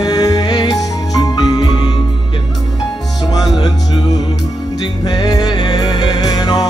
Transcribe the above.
Chun bik in sual an cu ding pen.